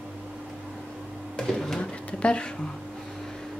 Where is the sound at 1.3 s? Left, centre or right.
Centre.